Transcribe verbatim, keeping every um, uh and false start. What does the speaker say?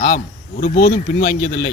ஆம், ஒருபோதும் பின்வாங்கியதில்லை.